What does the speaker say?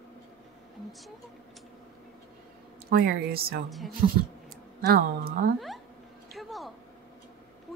아니, 친구? Why are you so? 제 생일인데요. Aww. 대박!